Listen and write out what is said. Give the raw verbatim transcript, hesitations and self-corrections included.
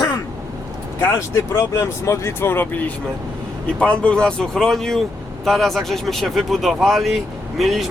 Każdy problem z modlitwą robiliśmy. I Pan Bóg nas uchronił. Teraz jak żeśmy się wybudowali, mieliśmy